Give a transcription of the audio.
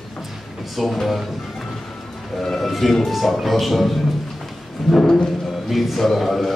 ثم 2019 100 سنة على.